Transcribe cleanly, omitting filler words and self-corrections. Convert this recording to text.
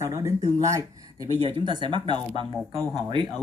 Sau đó đến tương lai. Thì bây giờ chúng ta sẽ bắt đầu bằng một câu hỏi ở.